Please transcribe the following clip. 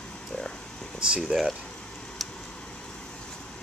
There, you can see that.